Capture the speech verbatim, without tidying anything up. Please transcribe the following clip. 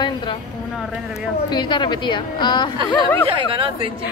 Entro. Uno re nervioso. Figurita repetida. Ah. A mí ya me conocen, chicos.